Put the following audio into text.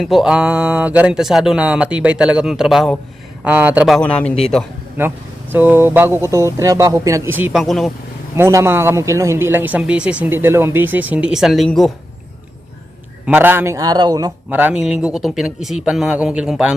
Po, garantisado na matibay talaga itong trabaho namin dito, no? So bago ko to trabaho, pinag-isipan ko no muna mga kamungkil, no, hindi lang isang beses, hindi dalawang beses, hindi isang linggo. Maraming araw, no? Maraming linggo ko itong pinag-isipan mga kamungkil kung paano.